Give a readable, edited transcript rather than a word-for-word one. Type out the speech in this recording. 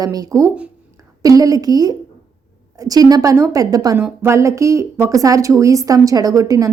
మీకు పిల్లలకి చిన్న పనో పెద్ద పనో వాళ్ళకి ఒకసారి చూయిస్తాం చెడగొట్టిన.